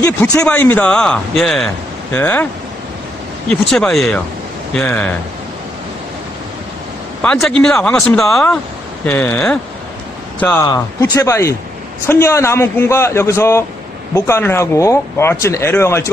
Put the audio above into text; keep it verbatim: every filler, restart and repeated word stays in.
이게 부채바위입니다. 예. 예. 이게 부채바위예요. 예. 반짝입니다. 반갑습니다. 예. 자, 부채바위. 선녀와 나무꾼과 여기서 목간을 하고 멋진 에로영화를 찍.